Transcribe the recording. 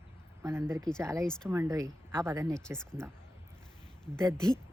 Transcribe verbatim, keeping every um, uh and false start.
మనందరికీ చాలా ఇష్టం అండోయ్, ఆ పదం నేర్చేసుకుందాం. దధి.